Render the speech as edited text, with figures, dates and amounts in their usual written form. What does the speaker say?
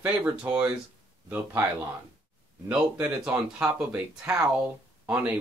Favorite toys, the Pylon. Note that it's on top of a towel on a